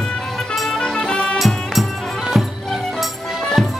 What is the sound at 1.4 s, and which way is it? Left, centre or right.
Music, centre.